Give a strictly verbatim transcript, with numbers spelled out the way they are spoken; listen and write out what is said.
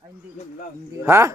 Ha?